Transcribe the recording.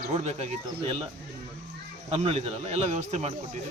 Road ಬೇಕಾಗಿತ್ತು ಅಂತ ಎಲ್ಲ ಅನ್ಗಳಿದ್ದಾರಲ್ಲ, ಎಲ್ಲ ವ್ಯವಸ್ಥೆ ಮಾಡಿಕೊಟ್ಟಿದ್ದೀವಿ.